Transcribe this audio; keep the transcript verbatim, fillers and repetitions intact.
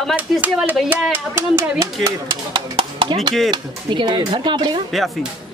हमारे तीसरे वाले भैया है, आपका नाम क्या है भैया? निकेत। क्या? निकेत। निकेत, घर कहाँ पड़ेगा? रियासी।